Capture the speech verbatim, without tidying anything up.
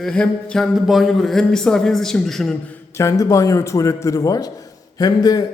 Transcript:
Hem kendi banyoları, hem misafiriniz için düşünün. Kendi banyo ve tuvaletleri var. Hem de